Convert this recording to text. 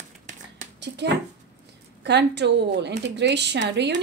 ठीक है, control, integration, reunion.